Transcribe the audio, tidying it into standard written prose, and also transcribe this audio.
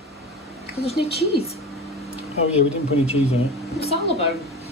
Because there's no cheese. Oh yeah, we didn't put any cheese on it. What's that all about?